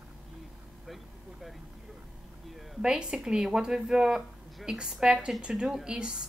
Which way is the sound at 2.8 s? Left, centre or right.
Centre.